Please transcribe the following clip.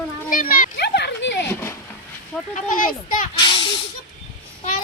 ഞാൻ പറഞ്ഞില്ലേ? അപ്പൊ guys, ദാ ആദീസിക്ക്.